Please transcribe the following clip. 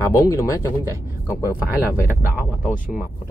4 km cho quý anh chị. Còn quẹo phải là về đất đỏ và Tô Xuyên Mộc.